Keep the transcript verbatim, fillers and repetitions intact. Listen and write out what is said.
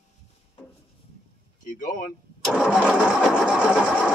Keep going.